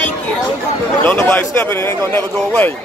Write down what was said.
Don't nobody step in it, it ain't gonna never go away.